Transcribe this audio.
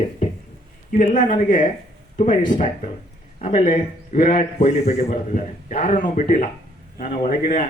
ಇವೆಲ್ಲ ನನಗೆ ತುಂಬ ಇಷ್ಟ ಆಗ್ತವೆ. ಆಮೇಲೆ ವಿರಾಟ್ ಕೊಹ್ಲಿ ಬಗ್ಗೆ ಬರೆದಿದ್ದಾರೆ. ಯಾರನ್ನು ಬಿಟ್ಟಿಲ್ಲ. ನಾನು ಒಳಗಿನ.